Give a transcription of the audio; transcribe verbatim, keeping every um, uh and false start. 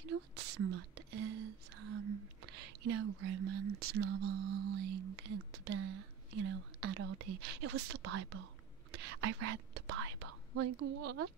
You know what smut is? Um, you know, romance novel, like it's a bit, you know, adulty. It was the Bible. I read the Bible. Like, what?